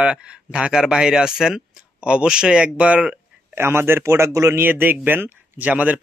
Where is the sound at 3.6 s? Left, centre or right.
Right.